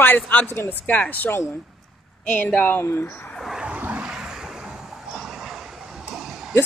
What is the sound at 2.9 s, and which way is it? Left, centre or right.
Speech, left.